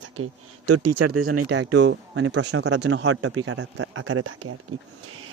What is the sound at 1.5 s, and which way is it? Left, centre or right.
Speech, right.